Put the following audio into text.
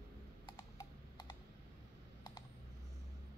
(no speech)